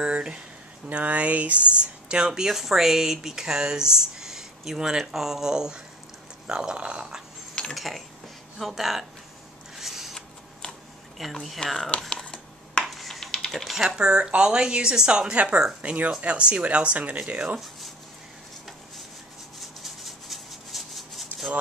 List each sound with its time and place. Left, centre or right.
0.0 s a woman's voice: right
0.8 s speech: right
1.8 s a woman's voice: right
2.4 s a woman's voice: centre
7.7 s speech: centre
9.8 s scissors: centre
11.2 s speech: centre
11.6 s speech: centre
12.2 s computer keyboard: centre
12.8 s a sound: centre
13.5 s speech: centre
13.8 s a woman's voice: right
19.8 s a sound: centre